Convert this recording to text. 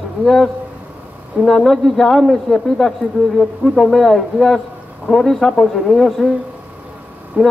Υγείας, την ανάγκη για άμεση επίταξη του ιδιωτικού τομέα υγείας χωρίς αποζημίωση, την